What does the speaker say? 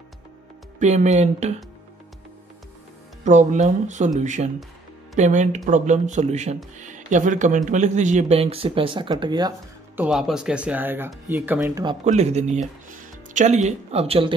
payment problem solution, payment problem solution, या फिर comment में लिख दीजिए बैंक से पैसा कट गया तो वापस कैसे आएगा, ये कमेंट में आपको लिख देनी है। चलिए अब चलते।